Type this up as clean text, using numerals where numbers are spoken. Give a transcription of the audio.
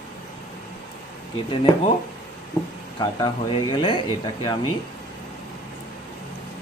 কেটে নেব। কাটা হয়ে গেলে এটাকে আমি